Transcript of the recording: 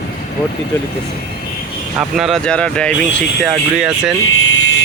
ভর্তি চলিতেছে। আপনারা যারা ড্রাইভিং শিখতে আগ্রহী আছেন।